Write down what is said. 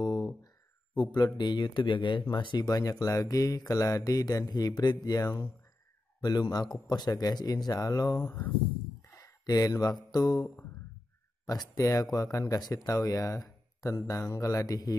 upload di YouTube ya guys. Masih banyak lagi keladi dan hibrid yang belum aku post ya guys. Insya Allah di lain waktu pasti aku akan kasih tahu ya tentang keladi.